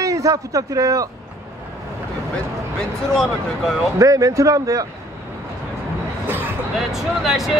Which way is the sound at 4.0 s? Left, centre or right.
Right.